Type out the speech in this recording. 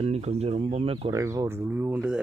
தண்ணி கொஞ்சம் ரொம்பவுமே குறைவாக ஒரு துளியூண்டு தான்.